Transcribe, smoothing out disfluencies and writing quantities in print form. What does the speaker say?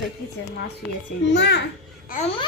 রেখেছে, মা শুয়েছে। মা।